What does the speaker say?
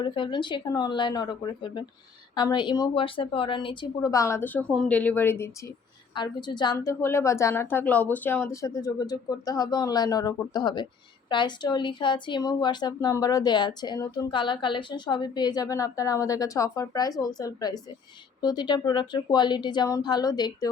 করে ফেলবেন, সেখানে অনলাইন অর্ডার করে ফেলবেন। আমরা ইমো হোয়াটসঅ্যাপে অর্ডার নিচ্ছি, পুরো বাংলাদেশে হোম ডেলিভারি দিচ্ছি। আর কিছু জানতে হলে বা জানার থাকলে অবশ্যই আমাদের সাথে যোগাযোগ করতে হবে, অনলাইন অর্ডার করতে হবে। প্রাইসটাও লেখা আছে, ইমো হোয়াটসঅ্যাপ নাম্বারও দেওয়া আছে। নতুন কালার কালেকশন সবই পেয়ে যাবেন আপনারা আমাদের কাছে offer price, wholesale প্রাইসে। প্রতিটা প্রোডাক্টের কোয়ালিটি যেমন ভালো, দেখতেও।